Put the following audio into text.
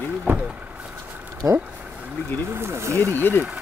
हैं? गिरी भी ये रही, ये देख।